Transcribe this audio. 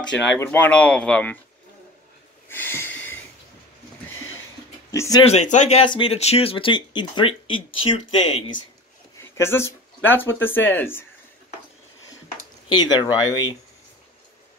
I would want all of them. Seriously, it's like asking me to choose between three cute things. Because that's what this is. Hey there, Riley.